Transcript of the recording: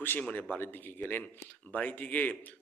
খুশি মনে বাড়ির দিকে গেলেন। বাড়িতে গিয়ে।